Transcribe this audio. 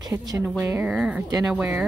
Kitchenware or dinnerware.